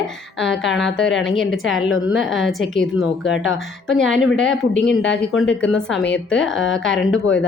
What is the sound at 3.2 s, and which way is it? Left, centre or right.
Speech, left.